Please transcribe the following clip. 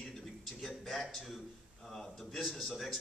To get back to the business of